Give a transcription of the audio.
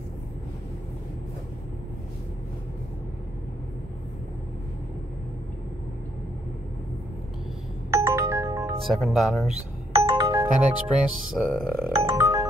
$7. Panda Express.